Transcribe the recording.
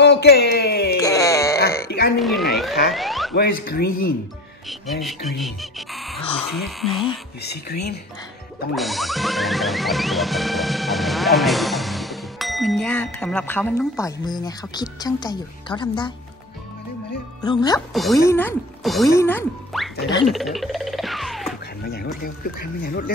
โอเคอ่ะอีกอันนึงอยู่ไหนคะ Where is green? Where is green? You see it? ไหนอะ You see green? ต้องลงก่อนกำลังปล่อยตัวปล่อยตัวเอาไงเอาไงดีเอาไงดี มันยากสำหรับเขามันต้องปล่อยมือไงเขาคิดชั่งใจอยู่เขาทำได้ มาเร็วมาเร็ว ลงแล้วโอ้ยนั่นโอ้ยนั่น ใจได้คืบคลานมาอย่างรวดเร็วคืบคลานมาอย่างรวดเร็ว。